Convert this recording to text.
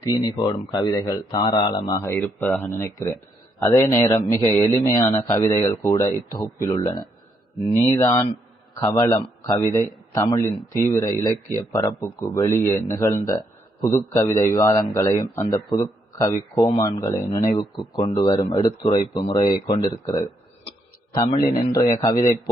தீனி போடும் கவிதைகள் தாராளமாக இருப்பதாக நினைக்கிறேன். அதே நேரம் மிக எளிமையான கவிதைகள் கூட இத்தொகுப்பில் உள்ளன. நீதான் கவளம் கவிதை தமிழின் தீவிர இலக்கிய பரப்புக்கு வெளியே நிகழ்ந்த புதுக்கவிதை விவாதங்களையும் அந்த புதுக்கவி கோமான்களையும் நினைவுக்கு கொண்டு வரும் எடுத்துரைப்பு முறையை கொண்டிருக்கிறது. தமிழின் இன்றைய கவிதை.